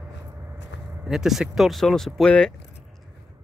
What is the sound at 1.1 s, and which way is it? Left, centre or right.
Speech, centre.